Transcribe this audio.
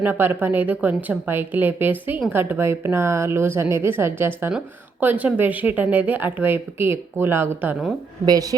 పరుపు అనేది కొంచెం పైకి లేపేసి ఇంకా అటువైపున లూజ్ అనేది సెట్ చేస్తాను. కొంచెం బెడ్షీట్ అనేది అటువైపుకి ఎక్కువ లాగుతాను. బెడ్షీట్.